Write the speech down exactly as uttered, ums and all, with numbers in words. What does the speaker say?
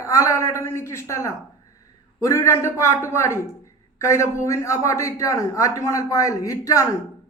ആ ലാലേട്ടൻ എനിക്കിഷ്ടമല്ല. ഒരു രണ്ട് പാട്ട് പാടി, കൈതപ്പൂവിൻ ആ പാട്ട് ഹിറ്റാണ്, ആറ്റുമണൽ പായൽ ഹിറ്റാണ്.